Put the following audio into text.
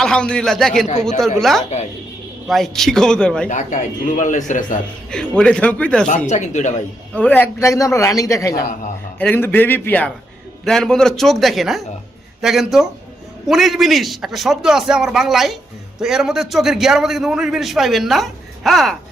আলহামদুলিল্লাহ, দেখেন কবুতরগুলা। ভাই কি কবুতর ভাই? ঢাকায় গ্লোবাল রেসার। ওটাই তো আমি কইতাছি। বাচ্চা কিন্তু এটা ভাই। ও একটা কিন্তু আমরা রানিং দেখাইলাম। হ্যাঁ, হ্যাঁ, হ্যাঁ। এটা কিন্তু বেবি পিয়ার। দেখেন বন্ধুরা, চোখ দেখেন, হ্যাঁ। দেখেন তো 19-20 একটা শব্দ আছে আমার বাংলায়, তো এর মধ্যে চোখের গিয়ার মধ্যে কিন্তু 19-20 পাইবেন না। হ্যাঁ।